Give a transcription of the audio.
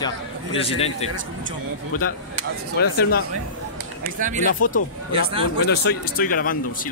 Presidente. ¿Puedo hacer una foto? Ya está. Bueno, estoy grabando. Sí.